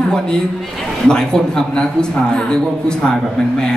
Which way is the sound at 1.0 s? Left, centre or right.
Centre.